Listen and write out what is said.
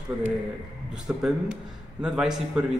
Бъде достъпен на 21.